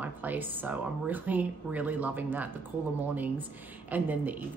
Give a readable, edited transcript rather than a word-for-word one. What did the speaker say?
My place. So I'm really, really loving that, the cooler mornings and then the evening.